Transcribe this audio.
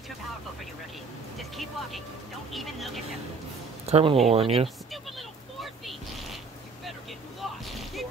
Too powerful for you, rookie. Just keep walking. Don't even look at them. Cartman will warn you. Stupid little 4 feet. You better get lost.